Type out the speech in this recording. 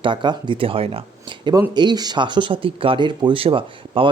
টাকা দিতে হয় না এবং এই স্বাস্থ্যসাথী কার্ডের পরিষেবা পাওয়ার।